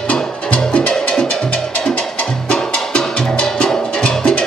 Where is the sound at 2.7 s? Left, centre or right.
Left.